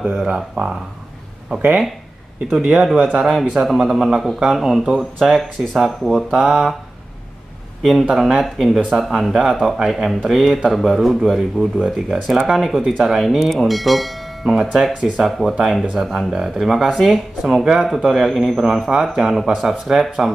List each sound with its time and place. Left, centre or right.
0.0 s speech: centre
0.3 s speech: centre
2.5 s speech: centre
8.1 s speech: centre